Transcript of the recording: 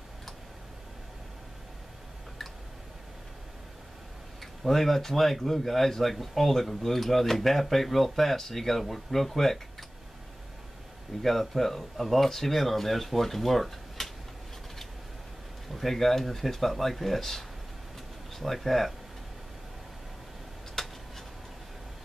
One thing about cement glue, guys, like all liquid glues are, they evaporate real fast, so you got to work real quick. You got to put a lot of cement on there for it to work. Okay, guys, it fits about like this. Just like that.